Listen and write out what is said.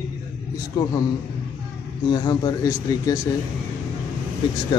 इसको हम यहाँ पर इस तरीके से फिक्स कर।